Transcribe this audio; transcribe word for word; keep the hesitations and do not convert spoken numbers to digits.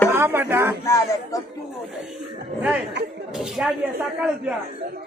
ஆமாடா. நான் அதை தொட்டு. டேய், ஏன்டி சக்காலத்தியா?